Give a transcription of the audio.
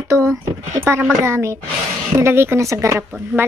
Ito, para magamit, nilagay ko na sa garapon.